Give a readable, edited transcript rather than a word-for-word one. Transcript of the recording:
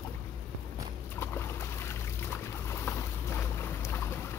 (no speech)